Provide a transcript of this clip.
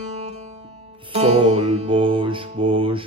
Sol, boş, boş.